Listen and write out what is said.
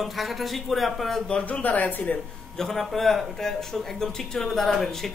ঠাসাঠাসি করে আপনারা 10 জন দাঁড়ায় ছিলেন, যখন আপনারা ওটা একদম ঠিকঠাকভাবে দাঁড়াবেন। সেটা।